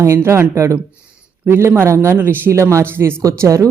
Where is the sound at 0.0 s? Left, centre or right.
Right.